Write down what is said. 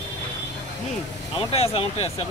আমারটাই আছে, আমারটাই আছে।